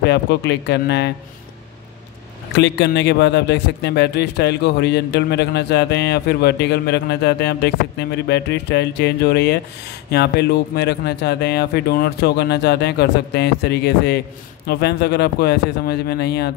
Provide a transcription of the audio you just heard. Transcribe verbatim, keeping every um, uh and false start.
पे आपको क्लिक करना है। क्लिक करने के बाद आप देख सकते हैं बैटरी स्टाइल को हॉरिजॉन्टल में रखना चाहते हैं या फिर वर्टिकल में रखना चाहते हैं। आप देख सकते हैं मेरी battery style change हो रही है। यहाँ पे लूप में रखना चाहते हैं या फिर do not show करना चाहते हैं, कर सकते हैं इस तरीके से। और फ्रेंड्स अगर आपको ऐसे समझ में नहीं आता।